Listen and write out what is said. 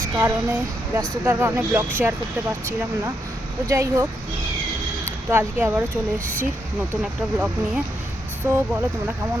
কারণে, ব্যস্ততার কারণে ব্লগ শেয়ার করতে পারছিলাম না। তো যাই হোক, তো আজকে আবারও চলে এসেছি নতুন একটা ব্লগ নিয়ে। তো বলো তোমরা কেমন?